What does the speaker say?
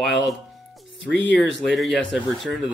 Wild. 3 years later, yes, I've returned to